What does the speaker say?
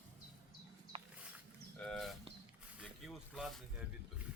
Які ускладнення від